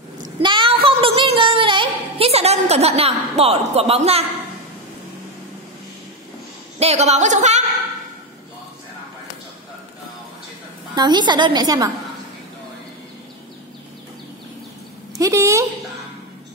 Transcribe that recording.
Nào, không đứng đi người đấy. Hít xà đơn cẩn thận nào, bỏ quả bóng ra. Để quả bóng ở chỗ khác. Nào hít xà đơn mẹ xem nào. Hít đi.